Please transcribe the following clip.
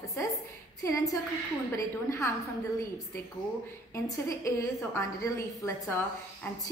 Turn into a cocoon, but they don't hang from the leaves. They go into the earth or under the leaf litter and